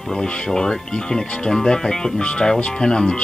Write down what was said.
Really short. You can extend that by putting your stylus pen on the